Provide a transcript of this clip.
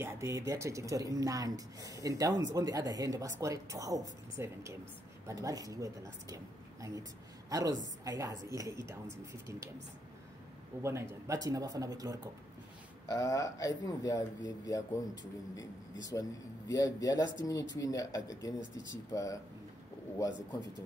Yeah, their trajectory imnandi. And Downs, on the other hand, bascore 12 in 7 games, but badliwe the last game, angithi? Arrows ayikaze idle i-Downs in 15 games. Ubona njani? Bathini abafana be-Chloorkop? I think they are going to win this one. Their last minute win against the Chippa was a confident.